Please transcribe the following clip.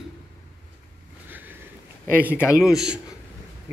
Έχει καλούς.